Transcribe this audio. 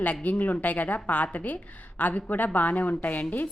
లెగ్గింగ్లు ఉంటాయి కదా పాతవి, అవి కూడా బాగానే ఉంటాయండి.